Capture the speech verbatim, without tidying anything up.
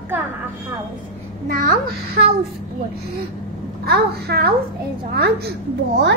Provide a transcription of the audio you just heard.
House. Now house boat. A house is on board.